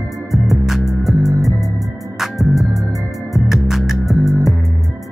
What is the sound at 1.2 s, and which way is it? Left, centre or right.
Music, right.